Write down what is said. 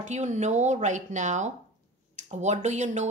You know right now, what do you know?